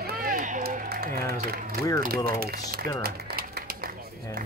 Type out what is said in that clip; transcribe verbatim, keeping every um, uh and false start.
And it was a weird little spinner. And